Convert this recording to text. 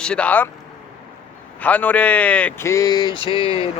시다. 하늘에 계신.